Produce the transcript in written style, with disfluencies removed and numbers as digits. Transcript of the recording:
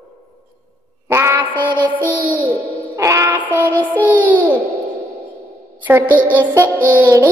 रा से ऋषि, रा से ऋषि। छोटी ए से एड़ी।